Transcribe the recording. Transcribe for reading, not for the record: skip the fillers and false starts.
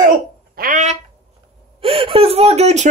It's fucking